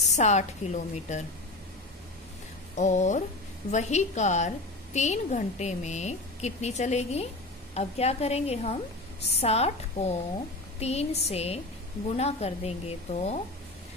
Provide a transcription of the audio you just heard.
60 kilometre. और वही car 3 घंटे में कितनी चलेगी? अब क्या करेंगे हम, 60 को 3 से गुना कर देंगे तो।